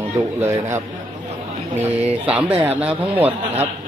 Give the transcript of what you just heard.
ดุเลยนะครับ มี 3 แบบนะครับทั้งหมดนะครับ